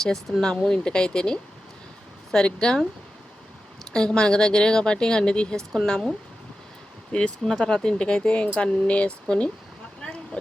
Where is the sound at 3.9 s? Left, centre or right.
Centre.